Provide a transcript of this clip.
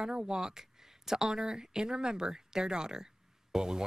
Or walk to honor and remember their daughter. What we want.